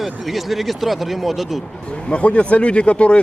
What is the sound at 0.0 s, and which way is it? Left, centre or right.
Speech, centre.